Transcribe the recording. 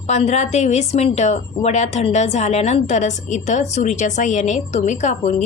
15 ते 20 मिनटं वड्या थंड झाल्यानंतरच इथं सुरीच्या साह्याने तुम्ही कापून घ्या.